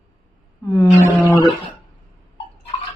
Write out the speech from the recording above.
3.